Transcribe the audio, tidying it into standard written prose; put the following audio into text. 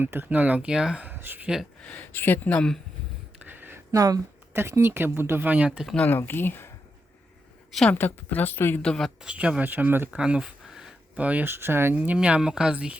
Technologię, świetną, no, technikę budowania technologii. Chciałem tak po prostu ich dowartościować, Amerykanów, bo jeszcze nie miałem okazji.